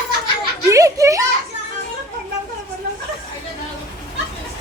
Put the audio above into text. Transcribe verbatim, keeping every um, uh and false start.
কি কি?